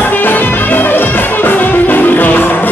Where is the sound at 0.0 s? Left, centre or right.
Left.